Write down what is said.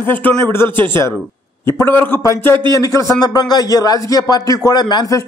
మేనిఫెస్టోని విడుదల చేశారు. ఇప్పటి వరకు పంచాయతీ ఎన్నికల సందర్భంగా ఏ రాజకీయ పార్టీ కూడా మేనిఫెస్టో